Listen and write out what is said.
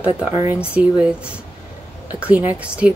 At the RNC with a Kleenex tape.